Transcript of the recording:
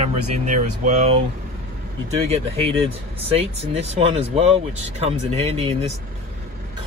Cameras in there as well. You do get the heated seats in this one as well, which comes in handy in this.